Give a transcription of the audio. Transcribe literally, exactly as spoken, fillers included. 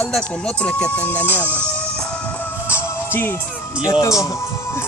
Con otro es que te engañaba. Sí, Yo. Estuvo.